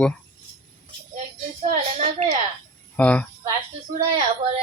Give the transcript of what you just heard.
একদিন সকালে না যায়। হ্যাঁ। বাসটা ছুড়াইয়া পরে।